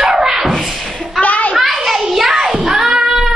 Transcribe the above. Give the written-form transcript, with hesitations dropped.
Guys. Ay, ay, ay.